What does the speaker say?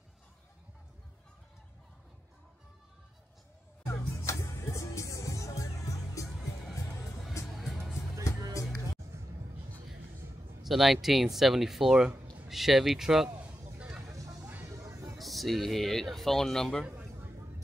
It's a 1974 Chevy truck. Let's see here, phone number.